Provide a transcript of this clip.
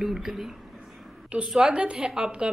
करें। तो स्वागत है आपका।